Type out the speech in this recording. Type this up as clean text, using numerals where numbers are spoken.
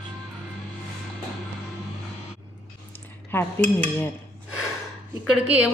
Happy new year. ఇక్కడికి.